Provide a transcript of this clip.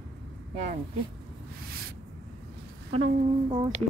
にゃんち。このごし。